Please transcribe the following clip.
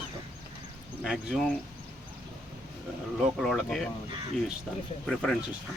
Maximum local వాళ్ళకే ఇది ఇస్తాను, ప్రిఫరెన్స్ ఇస్తాను.